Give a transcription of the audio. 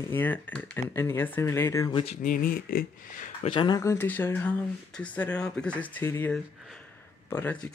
Yeah, an NES emulator, which you need, which I'm not going to show you how to set it up because it's tedious. But as you